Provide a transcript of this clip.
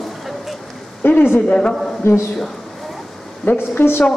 Et les élèves, bien sûr. L'expression